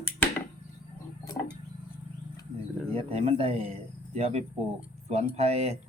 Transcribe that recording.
เฮ็ดให้มันได้ เดี๋ยวไปปลูกสวนไผ่